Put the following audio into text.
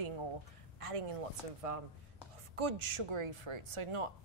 Or adding in lots of good sugary fruit. So not